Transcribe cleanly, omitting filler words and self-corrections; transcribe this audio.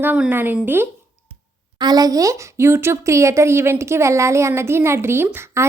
ఉన్నానండి. అలాగే YouTube creator ఈవెంట్కి వెళ్ళాలి అన్నది నా డ్రీమ్. ఆ